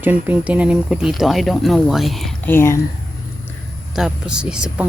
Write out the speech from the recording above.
Junping tinanim ko dito. I don't know why. Ayan. Tapos isa pang